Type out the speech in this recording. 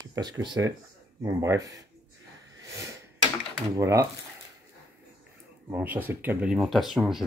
Je sais pas ce que c'est. Bon, bref. Donc voilà. Bon, ça c'est le câble d'alimentation, je